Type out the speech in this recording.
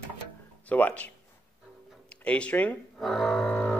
So watch. A string.